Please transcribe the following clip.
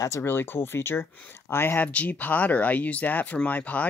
That's a really cool feature. I have gPodder. I use that for my